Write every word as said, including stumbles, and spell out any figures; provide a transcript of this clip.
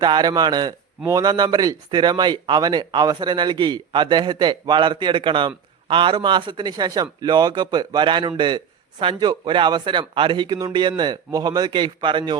താരമാണ്. മൂന്നാം നമ്പറിൽ സ്ഥിരമായി അവന് അവസരം നൽകി അദ്ദേഹത്തെ വളർത്തിയെടുക്കണം. ആറു മാസത്തിന് ശേഷം ലോകകപ്പ് വരാനുണ്ട്. സഞ്ജു ഒരവസരം അർഹിക്കുന്നുണ്ട് എന്ന് മുഹമ്മദ് കൈഫ് പറഞ്ഞു.